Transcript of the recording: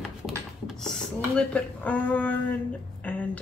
Slip it on and